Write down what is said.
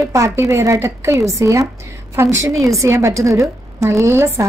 Party wear ആയിട്ടൊക്കെ use ചെയ്യാം, ഫംഗ്ഷന് യൂസ് ചെയ്യാൻ പറ്റുന്ന ഒരു നല്ല സാരി.